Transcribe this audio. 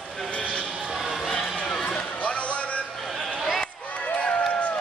111.